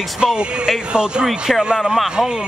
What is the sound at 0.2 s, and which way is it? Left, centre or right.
Speech, right.